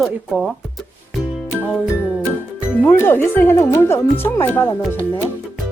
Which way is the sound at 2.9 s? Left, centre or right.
Left.